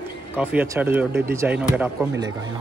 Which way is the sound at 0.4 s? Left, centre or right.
Centre.